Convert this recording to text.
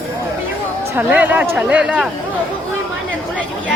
Tsaqler laer, tsaqler laer.